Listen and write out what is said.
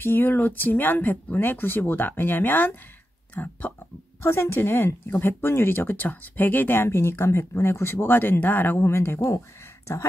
비율로 치면 100분의 95다. 왜냐면 자, 퍼센트는 이거 백분율이죠. 그쵸? 100에 대한 비니까 100분의 95가 된다라고 보면 되고, 자,